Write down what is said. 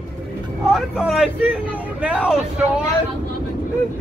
I thought I seen it all now, Sean.